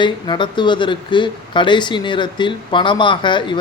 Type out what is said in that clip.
நடத்துவதற்கு கடைசி நேரத்தில் பணமாக.